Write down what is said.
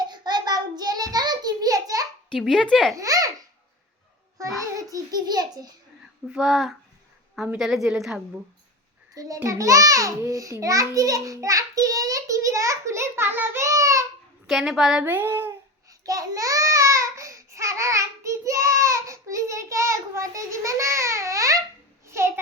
ওই জেলে জানো টিভি আছে। টিভি আছে? হ্যাঁ, ফোনে হচ্ছে টিভি আছে। বাহ, আমি তাহলে জেলে থাকবো। টিভি জেলে থাকলে আছে, টিভি। রাত্রিরে রাত্রিরে যে টিভি দেখা খুলে পালাবে। কেন পালাবে? কেন সারা রাত্রি যে পুলিশেরকে ঘুমাতে দিবে না, হ্যাঁ? সেটা।